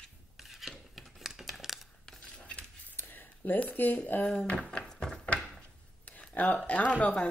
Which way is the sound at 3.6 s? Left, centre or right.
Left.